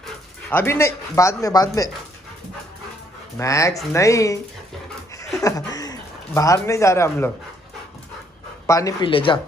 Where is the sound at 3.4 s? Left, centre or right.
Centre.